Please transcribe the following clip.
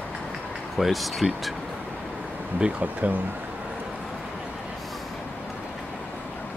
Quiet Street, big hotel.